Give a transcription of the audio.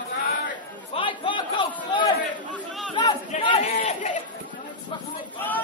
Five, Marco, five! Yeah.